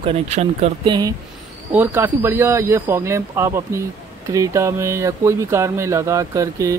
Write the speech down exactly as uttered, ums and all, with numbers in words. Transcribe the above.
Connection करते हैं। और काफ़ी बढ़िया ये फॉग लैंप आप अपनी क्रेटा में या कोई भी कार में लगा करके।